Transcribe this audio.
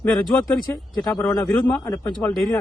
મેં રજૂઆત કરી છે જેઠા ભરવાડના વિરોધમાં અને પંચમહાલ ડેરીના.